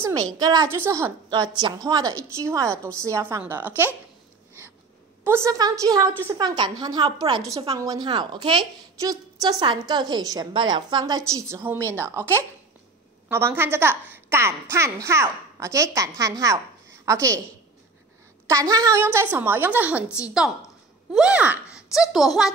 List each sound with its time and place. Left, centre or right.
0.0 s a woman's voice: centre
5.2 s a woman's voice: centre
18.5 s a woman's voice: centre
21.1 s speech: centre